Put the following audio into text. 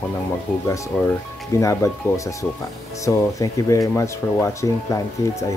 Ko nang maghugas or binabad ko sa suka. So, thank you very much for watching, Plant Kids. I